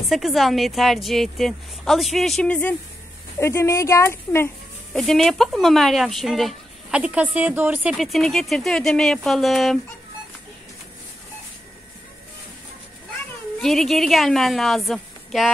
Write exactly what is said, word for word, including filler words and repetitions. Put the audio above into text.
Sakız almayı tercih ettin. Alışverişimizin ödemeye geldik mi? Ödeme yapalım mı Meryem şimdi? Evet. Hadi kasaya doğru sepetini getir de ödeme yapalım. Geri geri gelmen lazım. Gel.